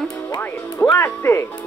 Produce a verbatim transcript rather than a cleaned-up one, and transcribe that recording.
Quiet. Blasting!